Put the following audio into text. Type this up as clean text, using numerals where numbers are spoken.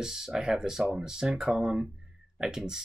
I have this all in the sent column. I can